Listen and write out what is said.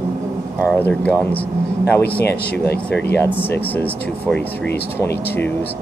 Our other guns. Now we can't shoot like 30-06s, 243s, 22s.